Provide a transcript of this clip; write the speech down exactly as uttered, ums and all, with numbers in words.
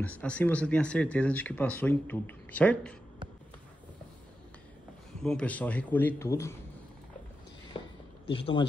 Assim você tem a certeza de que passou em tudo, certo? Bom, pessoal, recolhi tudo. Deixa eu dar uma